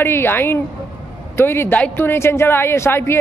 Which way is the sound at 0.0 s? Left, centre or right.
Left.